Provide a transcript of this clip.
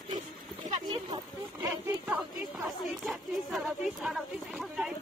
31, 32, 33, 34, 38, 39.